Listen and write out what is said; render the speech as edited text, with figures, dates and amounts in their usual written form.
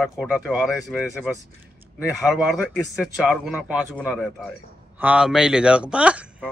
खोटा त्योहार है, इस वजह से बस। नहीं, हर बार तो इससे 4 गुना 5 गुना रहता है। हाँ, मैं ही ले जाता।